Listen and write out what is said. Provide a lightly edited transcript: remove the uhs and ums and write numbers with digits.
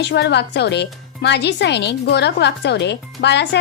वाकचौरे, माजी सैनिक गोरख वाकचौरे, बाळासाहेब.